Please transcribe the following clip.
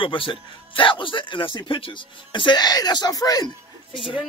I said, that was that, and I see pictures and said, hey, that's our friend. So you didn't.